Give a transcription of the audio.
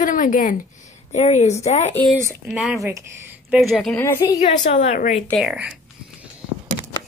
At him again. There he is. That is Maverick, Bear Dragon. And I think you guys saw that right there.